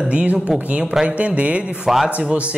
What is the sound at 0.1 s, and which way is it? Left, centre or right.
Speech, right.